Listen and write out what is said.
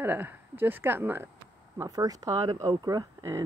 Just got my first pot of okra, and